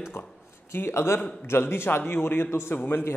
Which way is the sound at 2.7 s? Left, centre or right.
Left.